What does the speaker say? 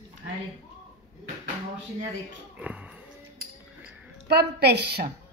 Allez, on va enchaîner avec pomme pêche.